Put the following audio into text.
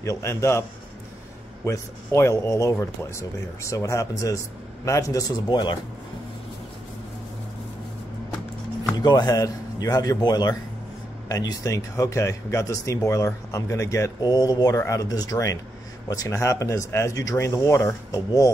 You'll end up with oil all over the place over here. So what happens is, imagine this was a boiler. And you go ahead, you have your boiler, and you think, okay, we got this steam boiler, I'm gonna get all the water out of this drain. What's gonna happen is, as you drain the water, the wall